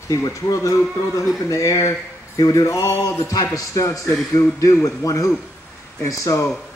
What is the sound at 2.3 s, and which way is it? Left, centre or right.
Speech, left.